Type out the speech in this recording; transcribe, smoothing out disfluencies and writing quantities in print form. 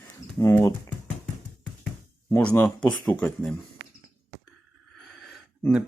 Ну, от, можна постукати ним. Не.